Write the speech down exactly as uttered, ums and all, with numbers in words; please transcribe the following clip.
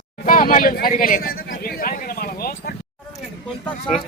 హమాలీలు సరిగా లేక.